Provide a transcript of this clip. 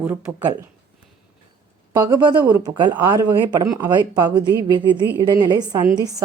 உறுப்புக்கள். பகுபத உறுப்புக்கள் 6 வகைப்படும். அவை பகுதி, விகுதி, இடைநிலை, சந்தி,